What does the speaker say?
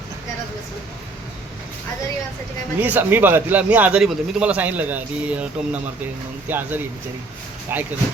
घरात बसून आजारी माणसाची काय? मी बघा, तिला मी आजारी बोलतो. मी तुम्हाला सांगितलं का ती टोमणा मारते म्हणून? ती आजारी आहे बिचारी, काय करणार?